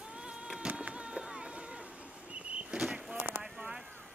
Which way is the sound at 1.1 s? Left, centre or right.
Centre.